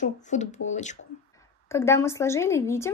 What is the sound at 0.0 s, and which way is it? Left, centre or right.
Speech, left.